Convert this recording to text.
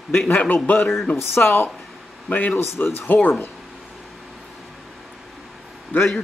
Didn't have no butter, no salt. Man, it was horrible. Now you're